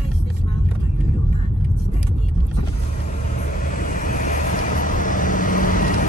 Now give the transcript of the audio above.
してしまうというような事態に陥りました。